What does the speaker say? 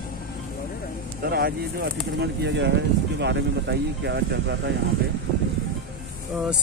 Sir, आज ये जो अतिक्रमण किया गया है इसके बारे में बताइए, क्या चल रहा था यहाँ पे?